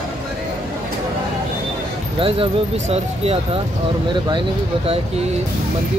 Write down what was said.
Guys अभी अभी search किया था और मेरे भाई ने भी बताया कि मंदिर।